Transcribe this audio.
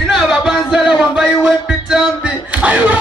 Abo abanzala wambayiwa empitambi.